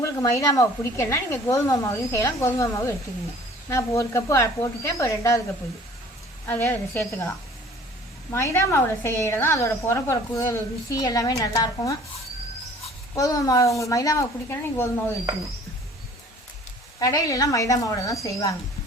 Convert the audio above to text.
உங்களுக்கு மைதா மாவு பிடிக்கலன்னா நீங்கள் கோதுமை மாவுலையும் செய்யலாம். கோதுமை மாவு எடுத்துக்கோங்க. நான் இப்போ ஒரு கப்பு போட்டுட்டேன். இப்போ ரெண்டாவது கப்பு இது, அதை அதில் சேர்த்துக்கலாம். மைதா மாவில் செய்யல தான் அதோட பொறப்பொறப்பு, அது ருசி எல்லாமே நல்லாயிருக்கும். கோதுமை மாவு உங்களுக்கு மைதா மாவு பிடிக்கலன்னா நீங்கள் கோதுமை மாவு எடுத்துக்கணும். கடையிலலாம் மைதா மாவில் தான் செய்வாங்க.